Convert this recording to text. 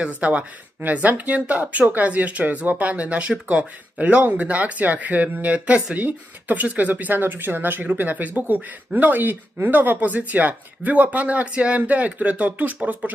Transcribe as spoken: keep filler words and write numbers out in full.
Została zamknięta. Przy okazji jeszcze złapany na szybko long na akcjach em, Tesli. To wszystko jest opisane oczywiście na naszej grupie na Facebooku. No i nowa pozycja, wyłapane akcje A M D, które to tuż po rozpoczęciu